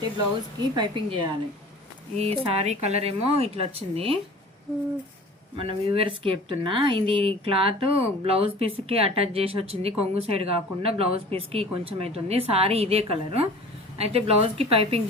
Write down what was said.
బ్లౌజ్కి పైపింగ్ చేయాలి. ఈ సారీ కలర్ ఏమో ఇట్లా వచ్చింది. మన వ్యూవర్స్కి చెప్తున్నా, ఇది క్లాత్ బ్లౌజ్ పీస్కి అటాచ్ చేసి వచ్చింది, కొంగు సైడ్ కాకుండా బ్లౌజ్ పీస్కి కొంచెం అవుతుంది. సారీ ఇదే కలరు అయితే బ్లౌజ్కి పైపింగ్.